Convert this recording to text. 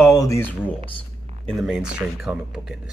Follow these rules in the mainstream comic book industry.